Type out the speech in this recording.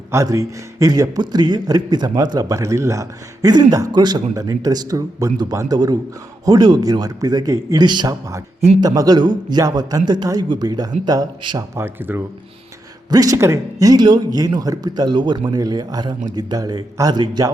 ಆದರೆ ಹಿರಿಯ ಪುತ್ರಿ ಅರ್ಪಿತಾ ಮಾತ್ರ ಬರಲಿಲ್ಲ. ಇದರಿಂದ ಆಕ್ರೋಶಗೊಂಡ ನೆಂಟರಿಷ್ಟರು, ಬಂಧು ಬಾಂಧವರು ಓಡಿ ಹೋಗಿರುವ ಅರ್ಪಿತಾಗೆ ಇಡೀ ಶಾಪ ಹಾಕಿ, ಇಂಥ ಮಗಳು ಯಾವ ತಂದೆ ತಾಯಿಗೂ ಬೇಡ ಅಂತ ಶಾಪ ಹಾಕಿದರು. ವೀಕ್ಷಕರೇ, ಈಗಲೂ ಏನು ಅರ್ಪಿತಾ ಲೋವರ್ ಮನೆಯಲ್ಲಿ ಆರಾಮಾಗಿದ್ದಾಳೆ. ಆದರೆ ಯಾವ